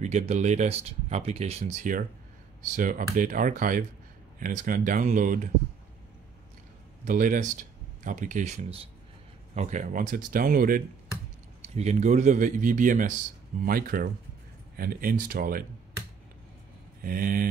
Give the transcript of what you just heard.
We get the latest applications here. So update archive, and it's going to download the latest applications. Okay, once it's downloaded, you can go to the VBMS Micro and install it. And